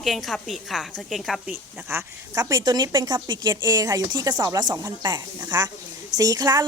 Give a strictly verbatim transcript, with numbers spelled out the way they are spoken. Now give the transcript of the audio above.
เกงคาปิค่ะกางเกงคาปินะคะคาปิตัวนี้เป็นคาปิเกรด A ค่ะอยู่ที่กระสอบละ สองพันแปดร้อย นะคะ สีคละ